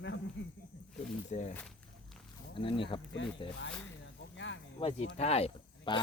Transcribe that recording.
พอดีแต่ อันนั้นนี่ครับพอดีแต่ ว่าสิท้ายปลา